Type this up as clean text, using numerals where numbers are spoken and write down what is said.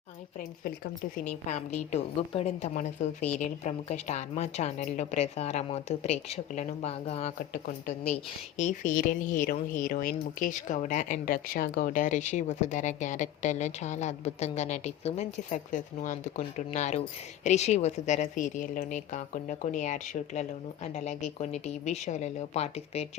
Hi friends, welcome to Cine Family 2. Guppedantha Manasu serial ప్రముఖ star మా ఛానల్లో ప్రసారమవుతూ ప్రేక్షకులను బాగా ఆకట్టుకుంటుంది. ఈ serial hero heroine Mukesh Gowda and Raksha Gowda Rishi Vasudhara క్యారెక్టర్లో చాలా అద్భుతంగా నటిస్తూ మంచి సక్సెస్ను అందుకుంటున్నారు. రిషి వసుధర సీరియల్లోనే కాకుండా కొన్ని యాడ్ షూట్లలోనూ అండ్ అలాగే కొన్ని టీవీ షోలలో పార్టిసిపేట్.